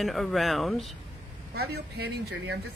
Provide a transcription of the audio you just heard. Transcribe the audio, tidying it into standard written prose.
Around. While you're panning, Julie, I'm just